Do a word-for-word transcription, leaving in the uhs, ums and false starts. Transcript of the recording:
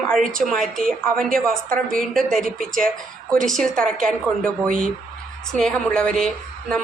അഴിച്ചുമാറ്റി അവന്റെ വസ്ത്രം വീണ്ടും ധരിപ്പിച്ച് കുരിശിൽ തറയ്ക്കാൻ കൊണ്ടുപോയി. സ്നേഹമുള്ളവരെ.